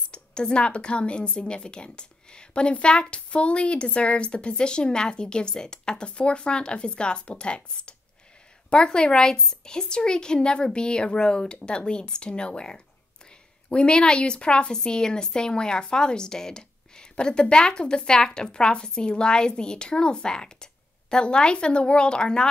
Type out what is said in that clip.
Does not become insignificant, but in fact fully deserves the position Matthew gives it at the forefront of his gospel text. Barclay writes, "History can never be a road that leads to nowhere. We may not use prophecy in the same way our fathers did, but at the back of the fact of prophecy lies the eternal fact that life and the world are not